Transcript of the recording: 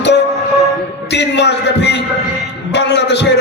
3 মাস ব্যাপী বাংলাদেশের।